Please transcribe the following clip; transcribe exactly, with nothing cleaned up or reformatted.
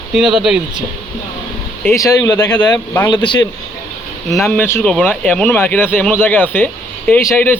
তিন হাজার টাকা দিচ্ছি। এই শাড়িগুলো দেখা যায় বাংলাদেশে, নাম মেনশন করবো না, এমনও মার্কেট আছে, এমনও জায়গা আছে, এই শাড়িটা।